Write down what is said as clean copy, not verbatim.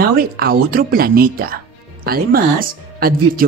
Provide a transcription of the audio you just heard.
Nave a otro planeta. Además, advirtió